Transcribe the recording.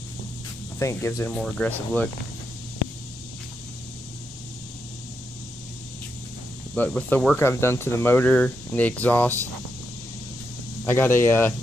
I think it gives it a more aggressive look. But with the work I've done to the motor and the exhaust, I got a